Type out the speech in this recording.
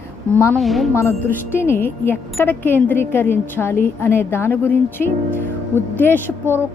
మనం మన దృష్టిని ఎక్కడ కేంద్రీకరించాలి అనే దాని గురించి ఉద్దేశపూర్వక.